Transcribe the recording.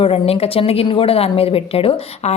చూడండి, ఇంకా చిన్న గిన్నె కూడా దాని మీద పెట్టాడు.